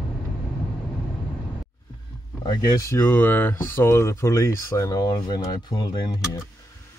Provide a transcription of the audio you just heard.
I guess you saw the police and all when I pulled in here.